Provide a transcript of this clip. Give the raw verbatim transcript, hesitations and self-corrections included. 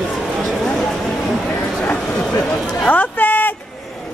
אופק!